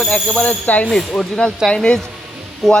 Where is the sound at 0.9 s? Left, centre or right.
Centre.